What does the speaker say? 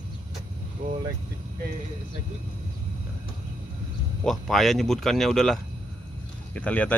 Wah, payah nyebutkannya, udahlah. Kita lihat aja.